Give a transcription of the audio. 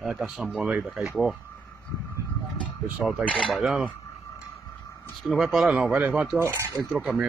É a caçambona aí da Caicó. O pessoal tá aí trabalhando. Diz que não vai parar não, vai levar até o entrocamento.